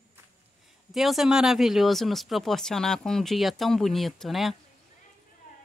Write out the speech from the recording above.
Deus é maravilhoso nos proporcionar com um dia tão bonito, né?